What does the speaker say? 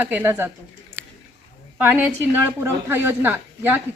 केला जातो. पाण्याची नळ पुरवठा योजना या.